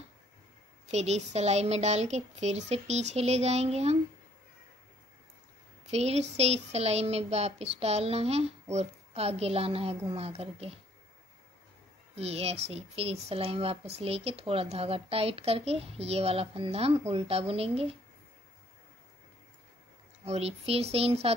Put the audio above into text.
फिर इस सिलाई में डाल के फिर से पीछे ले जाएंगे हम, फिर से इस सिलाई में वापस डालना है और आगे लाना है घुमा करके, ये ऐसे ही। फिर इस सिलाई में वापस लेके थोड़ा धागा टाइट करके ये वाला फंदा हम उल्टा बुनेंगे और फिर से इन सात।